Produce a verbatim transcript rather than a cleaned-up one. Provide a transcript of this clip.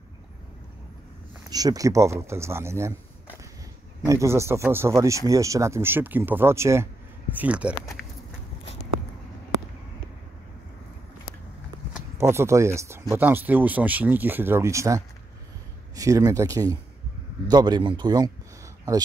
Szybki powrót tak zwany, nie? No i tu zastosowaliśmy jeszcze na tym szybkim powrocie filtr. Po co to jest? Bo tam z tyłu są silniki hydrauliczne. Firmy takiej dobrej montują, ale